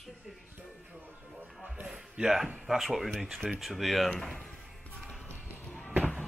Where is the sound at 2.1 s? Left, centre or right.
Centre.